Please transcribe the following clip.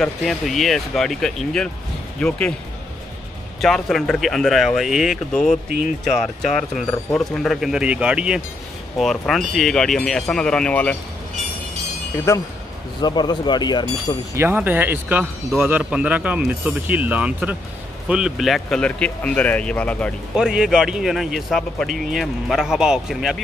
करते हैं तो ये है इस गाड़ी का इंजन जो कि 4 सिलेंडर के अंदर आया हुआ है। 1 2 3 4, 4 सिलेंडर, 4 सिलेंडर के अंदर ये गाड़ी है। और फ्रंट से ये गाड़ी हमें ऐसा नज़र आने वाला है, एकदम ज़बरदस्त गाड़ी यार मित्सुबिशी। यहाँ पे है इसका 2015 का Mitsubishi lancer, full black colour के अंदर है ये वाला गाड़ी। और ये गाड़ियाँ जो है ना ये सब पड़ी हुई हैं मरहबा ऑक्शन में। अभी।